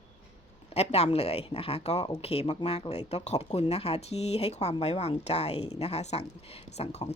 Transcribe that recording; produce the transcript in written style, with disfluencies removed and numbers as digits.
แอปดำเลยนะคะ ก็โอเคมากๆเลยต้องขอบคุณนะคะที่ให้ความไว้วางใจนะคะ สั่งของ